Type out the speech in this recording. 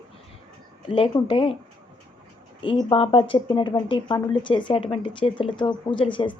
లేకుంటే ఈ బాబా చెప్పినటువంటి పనులు చేసేటువంటి చేతులతో పూజలు చేస్తే.